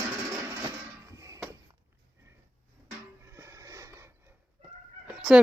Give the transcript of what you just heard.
Це.